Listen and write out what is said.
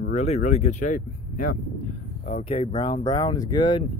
Really, really good shape. Yeah. Okay, brown, brown is good.